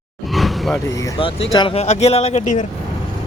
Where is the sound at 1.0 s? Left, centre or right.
Left.